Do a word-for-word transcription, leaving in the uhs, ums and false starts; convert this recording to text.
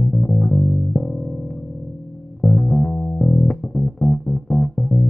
(no speech)